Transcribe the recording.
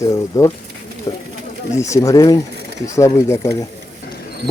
Теодор 8 гривень і слабо йде, каже.